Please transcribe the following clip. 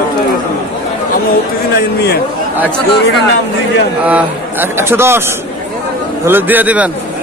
110 হলে দিয়ে দিবেন।